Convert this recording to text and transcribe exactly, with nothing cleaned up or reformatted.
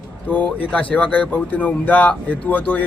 તો એક આ સેવાકીય પ્રવૃત્તિનો ઉમદા હેતુ હતો. એ.